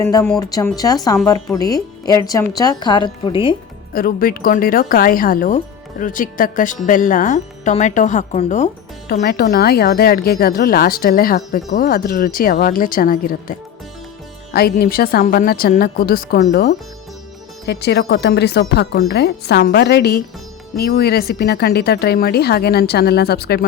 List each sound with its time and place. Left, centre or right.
0.0 s a woman's voice: centre
3.9 s speech: left
9.2 s speech: left
14.5 s speech: left